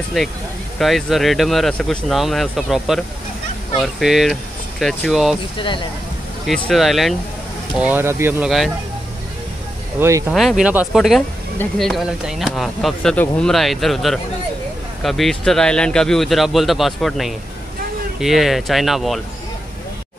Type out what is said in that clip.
Like Christ the Redeemer ऐसा कुछ नाम है उसका प्रॉपर। और फिर statue of Easter island. और अभी हम लोग आए वही कहाँ है बिना पासपोर्ट के? The Great Wall of China. हाँ, कब से तो घूम रहा है इधर उधर, कभी ईस्टर आइलैंड कभी उधर, अब बोलता पासपोर्ट नहीं है। ये है चाइना वॉल।